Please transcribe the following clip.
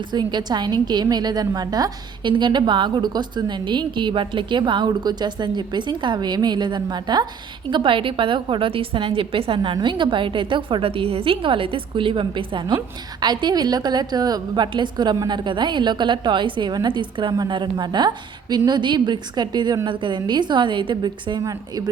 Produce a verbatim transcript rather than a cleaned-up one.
ఇంకా చైన్ ఇంకేం వేయలేదనమాట. ఎందుకంటే బాగా ఉడికొస్తుందండి, ఇంక ఈ బట్టలకే బాగా ఉడికొచ్చేస్తుందని చెప్పేసి ఇంకా అవి ఏం వేయలేదనమాట. ఇంకా బయటికి పద ఒక ఫోటో తీస్తానని చెప్పేసి అన్నాను. ఇంకా బయట అయితే ఒక ఫోటో తీసేసి ఇంకా వాళ్ళైతే స్కూల్కి పంపేశాను. అయితే ఎల్లో కలర్ బట్టలు వేసుకురమ్మన్నారు కదా, yellow colour toys ఏమన్నా తీసుకురమ్మన్నారనమాట. విన్నుది బ్రిక్స్ కట్టేది ఉన్నది కదండి, సో అదైతే బ్రిక్స్ ఏమ.